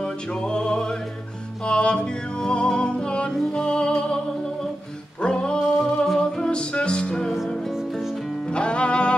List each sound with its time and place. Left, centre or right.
0.0 s music: centre
5.2 s music: centre
7.3 s music: centre
8.5 s music: centre